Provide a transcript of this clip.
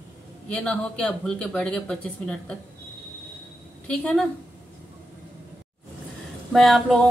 ये ना हो कि आप भूल के बैठ गए 25 मिनट तक, ठीक है ना। मैं आप लोगों।